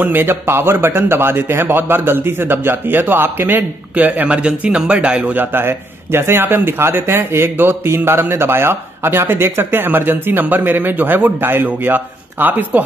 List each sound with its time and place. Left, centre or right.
0.0 s a man's voice: right